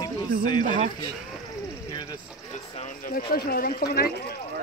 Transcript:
Say that if you hear the sound of Look, there's another one coming out.